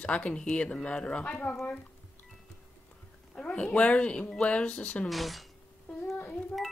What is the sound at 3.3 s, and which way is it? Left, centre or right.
Speech, centre.